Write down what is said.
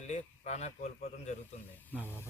ప్రాణాలు కోల్పోవడం జరుగుతుంది.